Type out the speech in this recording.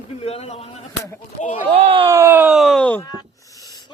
ขึ้นเรือนะระวังนะครับ โอ้